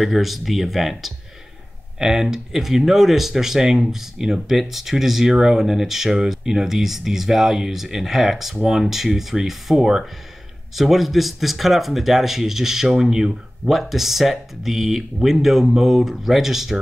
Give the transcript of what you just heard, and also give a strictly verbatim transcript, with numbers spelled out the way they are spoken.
Triggers the event. And if you notice, they're saying, you know, bits two to zero, and then it shows, you know, these, these values in hex, one, two, three, four. So what is this? This cutout from the datasheet is just showing you what to set the window mode register.